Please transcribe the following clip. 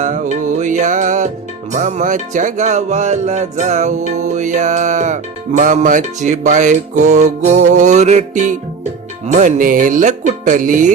जाऊया, मामाच्या गावाला जाऊया. मामाची बायको गोरटी, म्हणेल कुठली.